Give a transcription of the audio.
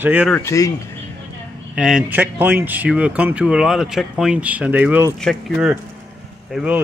The other thing, and checkpoints, you will come to a lot of checkpoints, and they will check your, they will